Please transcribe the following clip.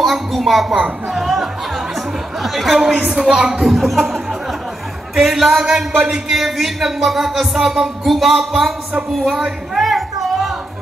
Ang gumapang? Ikaw mismo ang gumapang. Kailangan ba ni Kevin ng makakasamang gumapang sa buhay?